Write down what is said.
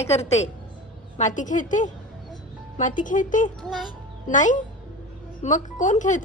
काय करते? माती खेळते? माती खेळते? नाही? मग कोण खेळते?